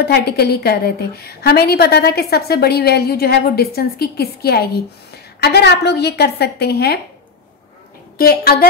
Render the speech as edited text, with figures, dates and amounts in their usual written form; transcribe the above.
Hypothetically कर रहे थे, हमें नहीं पता था कि सबसे बड़ी वैल्यू जो है वो डिस्टेंस की किसकी आएगी। अगर आप लोग ये कर सकते हैं कि अगर